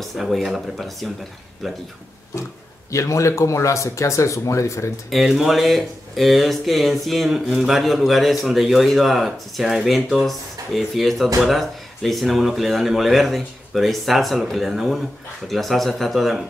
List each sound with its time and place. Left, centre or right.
0.0 s speech: centre
2.9 s speech: left
5.1 s speech: centre